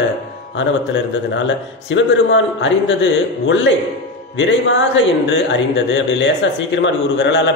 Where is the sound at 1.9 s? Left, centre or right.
Left.